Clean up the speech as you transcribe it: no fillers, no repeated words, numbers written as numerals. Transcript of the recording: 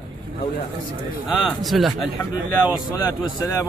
بسم الله. الحمد لله والصلاة والسلام.